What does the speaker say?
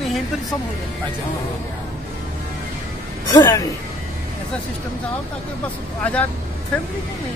यहीं पर सब हो जाए। अच्छा। ऐसा सिस्टम साहब, ताकि बस आज़ाद फैमिली को नहीं।